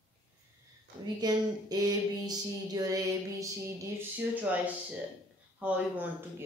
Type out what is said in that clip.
We can A, B, C, D or A, B, C, D. It's your choice how you want to give.